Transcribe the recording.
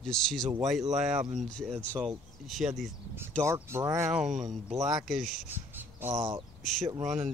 Just she's a white lab, and so she had these dark brown and blackish shit running.